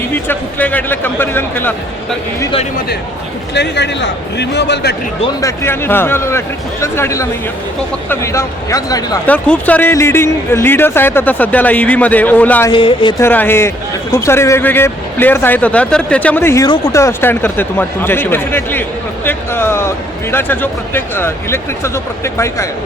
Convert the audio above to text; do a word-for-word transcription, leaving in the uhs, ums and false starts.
ईव्हीच्या कुठल्याही गाडीला कंपॅरिझन केलं तर ईव्ही गाडीमध्ये कुठल्याही गाडीला रिमुवेबल बॅटरी, दोन बॅटरी आणि हां. रिमुवेबल बॅटरी कुठल्याच गाडीला नाही आहे. तो फक्त विडा याच गाडीला आहे. तर खूप सारे लिडिंग लीडर्स आहेत आता सध्याला ई व्हीमध्ये. ओला आहे, एथर आहे, खूप सारे वेगवेगळे प्लेयर्स आहेत आता. तर त्याच्यामध्ये हिरो कुठं स्टँड करते तुम्हाला तुमच्या आम्ही हिशोबाने? डेफिनेटली प्रत्येक विडाचा जो प्रत्येक इलेक्ट्रिकचा जो प्रत्येक बाईक आहे.